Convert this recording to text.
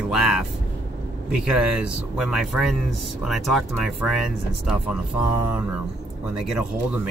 Laugh because when I talk to my friends and stuff on the phone, or when they get a hold of me,